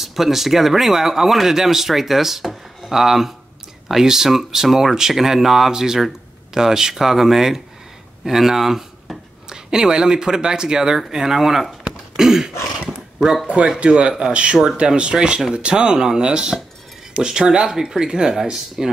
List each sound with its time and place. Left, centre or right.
0.0 s speech: centre
12.2 s a sound: centre
13.5 s speech: right